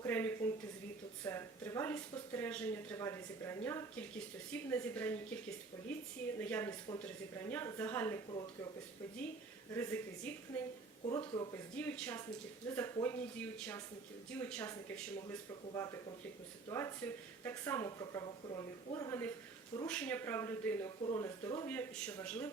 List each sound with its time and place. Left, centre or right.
0.0 s speech: centre
6.4 s speech: centre
9.7 s speech: centre
11.0 s speech: left
11.8 s speech: centre